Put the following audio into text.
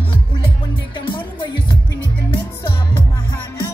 U leh wan de kamon wa yoh suk phi ni tymmen, so I put my heart out.